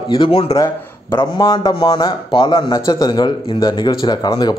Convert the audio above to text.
இது போன்ற பிரம்மாண்டமான பல நட்சத்திரங்கள் இந்த நிகழ்ச்சியில் கலந்துக்க.